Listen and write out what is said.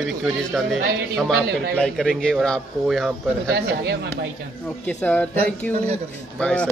भी क्वेरीज डालें, हम आपको रिप्लाई करेंगे और आपको यहाँ पर हेल्प करेंगे। Okay sir, thank you. Bye sir.